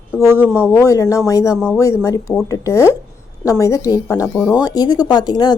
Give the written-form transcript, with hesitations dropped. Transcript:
கோதுமை மாவோ இல்லைன்னா மைதா மாவோ இது மாதிரி போட்டுட்டு நம்ம இதை க்ளீன் பண்ண போகிறோம். இதுக்கு பார்த்திங்கன்னா.